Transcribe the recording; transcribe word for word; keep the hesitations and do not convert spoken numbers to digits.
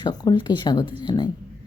সকলকে স্বাগত জানাই।